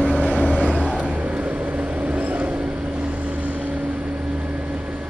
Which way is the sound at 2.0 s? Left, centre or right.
Right.